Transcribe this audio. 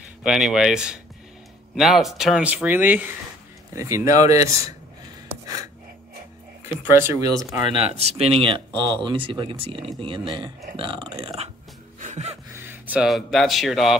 But anyways, now it turns freely. And if you notice, compressor wheels are not spinning at all. Let me see if I can see anything in there. No, yeah. So that's sheared off.